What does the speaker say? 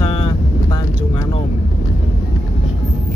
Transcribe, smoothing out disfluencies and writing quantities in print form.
Tanjung Anom.